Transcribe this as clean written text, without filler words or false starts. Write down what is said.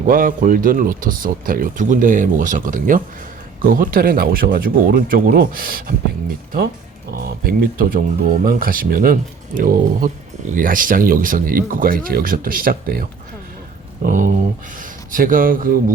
골든 로터스 호텔 요 두 군데에 묵었었거든요. 그 호텔에 나오셔가지고 오른쪽으로 한 100m, 100m 정도만 가시면은 요 야시장이 여기서 이제 입구가 이제 여기서 또 시작돼요. 제가 그